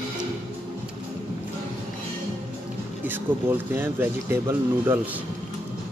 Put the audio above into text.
इसको बोलते हैं वेजिटेबल नूडल्स।